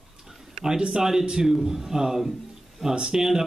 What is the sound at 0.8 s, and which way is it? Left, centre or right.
Speech, right.